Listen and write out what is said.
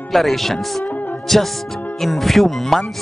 Declarations just in few months.